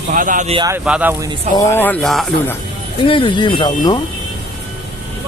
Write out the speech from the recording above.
ဘာသာတရားဘာသာဝင်တွေဆောက် ဩလာအဲ့လိုလားအင်္ဂလိပ်လိုရေးမထားဘူးနော်။